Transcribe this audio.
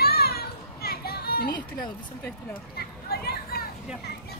Vení de este lado, que salta de este lado. Mirá.